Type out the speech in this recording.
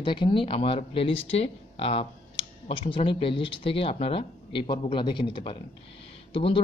দেখেননি, আমার প্লেলিস্টে অষ্টম শ্রেণীর প্লেলিস্ট থেকে আপনারা এই পর্বগুলো দেখে নিতে পারেন। তো বন্ধুরা,